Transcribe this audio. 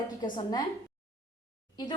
வதக்கிக்க சொன்னேன். இது.